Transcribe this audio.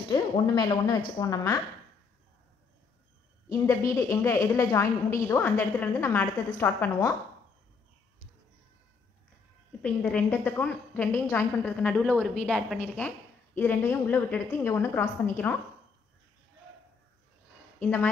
ஒன்று மேலே ஒன்று வச்சுக்குவோம். நம்ம இந்த பீடு எங்கே எதில் ஜாயின் முடியுதோ அந்த இடத்துல இருந்து நம்ம அடுத்தது ஸ்டார்ட் பண்ணுவோம். இப்போ இந்த ரெண்டையும் ஜாயின் பண்ணுறதுக்கு நடுவில் ஒரு பீடு ஆட் பண்ணியிருக்கேன். இது ரெண்டையும் உள்ளே விட்டு எடுத்து இங்கே ஒன்று க்ராஸ் பண்ணிக்கிறோம். இந்த மாதிரி.